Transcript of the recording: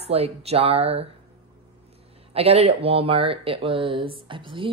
Like jar. I got it at Walmart. It was, I believe,